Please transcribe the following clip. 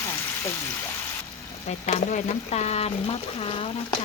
หอมเปียก ไปตามด้วยน้ำตาลมะพร้าวนะคะ